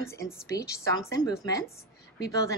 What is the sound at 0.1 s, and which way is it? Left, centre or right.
A woman's voice, centre.